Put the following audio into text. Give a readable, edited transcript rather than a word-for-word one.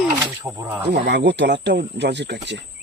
ও বাবা গো, তলারটাও জল ছিটকাচ্ছে।